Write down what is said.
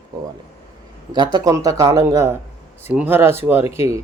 గత కొంతకాలంగా సింహరాశి వారికి.